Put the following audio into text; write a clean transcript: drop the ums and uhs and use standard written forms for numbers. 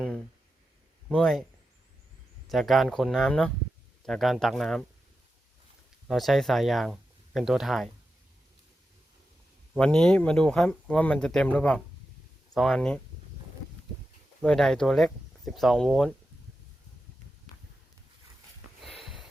เมื่อย จากการขนน้ำเนาะจากการตักน้ำ เราใช้สายยางเป็นตัวถ่าย วันนี้มาดูครับว่ามันจะเต็มหรือเปล่า สองอันนี้ ด้วยไดตัวเล็ก 12 โวลต์